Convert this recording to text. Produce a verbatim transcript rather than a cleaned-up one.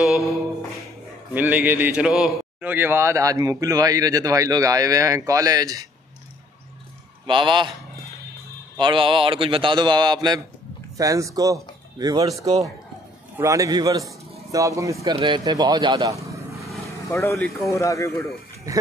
तो मिलने के लिए चलो। दिनों के बाद आज मुकुल भाई, रजत भाई लोग आए हुए हैं कॉलेज। बाबा और बाबा और कुछ बता दो बाबा अपने फैंस को, व्यूवर्स को, पुराने व्यूवर्स सब आपको मिस कर रहे थे बहुत ज़्यादा। पढ़ो लिखो और आगे बढ़ो।